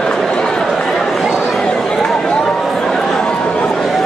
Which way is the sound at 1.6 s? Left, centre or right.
Centre.